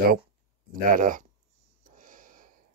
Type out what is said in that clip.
Nope, nada.